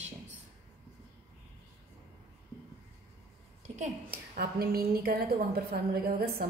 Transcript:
ठीक है, आपने मीन निकालना है तो वहां पर फार्मूला क्या होगा, सम।